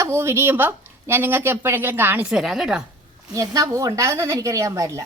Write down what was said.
പൂ വിരിയുമ്പം ഞാൻ നിങ്ങൾക്ക് എപ്പോഴെങ്കിലും കാണിച്ചു തരാം കേട്ടോ. ഇനി എന്നാ പൂ ഉണ്ടാകുന്നതെന്ന് എനിക്കറിയാൻ പാടില്ല.